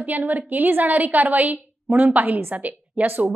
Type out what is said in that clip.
भारतीयांवर केली जाणारी कारवाई म्हणून पाहिली जाते. यासोबत.